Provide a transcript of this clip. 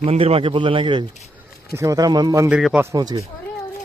मंदिर में आके बोलने लगी रही, इसका मतलब मंदिर के पास पहुंच गए।